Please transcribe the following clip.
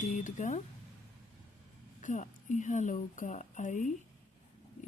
ದೀರ್ಘ ಕ ಇಹಲೋಕ. ಐ.